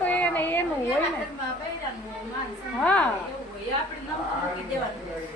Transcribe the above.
એને એનું હોય ને. ઘરમાં બૈરાનું હોય, માન સન્માન હા. એવું હોય. એ આપણે નમતું મૂકી દેવાનું.